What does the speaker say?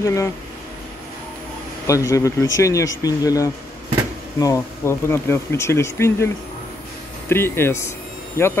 Также и выключение шпинделя. Но, вот вы, например, включили шпиндель 3S. Я